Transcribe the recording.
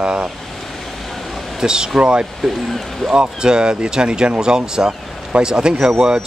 Described after the Attorney General's answer, basically, I think her words